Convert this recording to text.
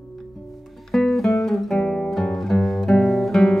(no speech)